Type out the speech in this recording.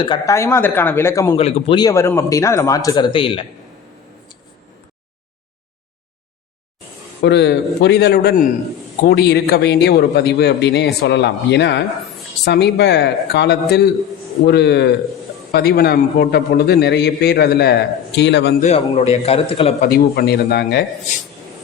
கட்டாயமாக அதற்கான விளக்கம் உங்களுக்கு புரிய வரும் அப்படின்னா அதில் மாற்று கருத்தே இல்லை. ஒரு புரிதலுடன் கூடி இருக்க வேண்டிய ஒரு பதிவு அப்படின்னே சொல்லலாம். ஏன்னா சமீப காலத்தில் ஒரு பதிவு நாம் போட்ட பொழுது நிறைய பேர் அதில் கீழே வந்து அவங்களுடைய கருத்துக்களை பதிவு பண்ணியிருந்தாங்க.